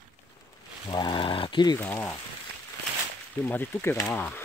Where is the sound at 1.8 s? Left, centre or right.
Left.